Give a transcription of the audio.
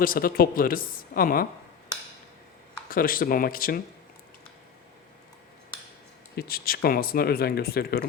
Kalırsa da toplarız ama karıştırmamak için hiç çıkmamasına özen gösteriyorum.